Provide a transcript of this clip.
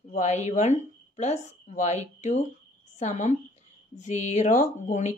Y1 plus Y2 സമം 0.